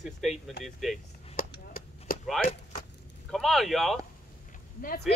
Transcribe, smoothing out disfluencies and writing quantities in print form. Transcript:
Statement these days. Right? Come on, y'all. That's